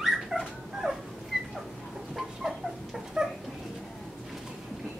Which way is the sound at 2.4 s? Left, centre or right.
Centre.